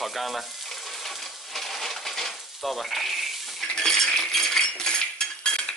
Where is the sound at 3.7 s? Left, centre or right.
Centre.